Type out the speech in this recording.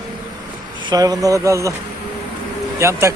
Şu hayvanlara biraz da yem tak.